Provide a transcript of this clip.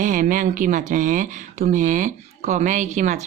है में अंक की मात्रा है, तुम्हें, क में आई की मात्रा।